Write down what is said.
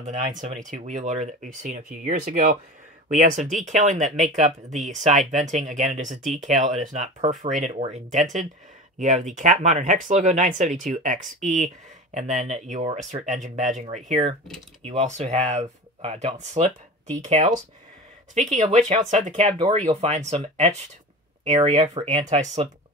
The 972 wheel loader that we've seen a few years ago. We have some decaling that make up the side venting. Again, it is a decal. It is not perforated or indented. You have the Cat Modern Hex logo, 972XE, and then your Assert engine badging right here. You also have Don't Slip decals. Speaking of which, outside the cab door, you'll find some etched area for anti-slip.